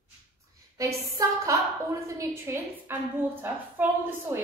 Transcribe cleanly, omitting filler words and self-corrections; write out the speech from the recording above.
They suck up all of the nutrients and water from the soil.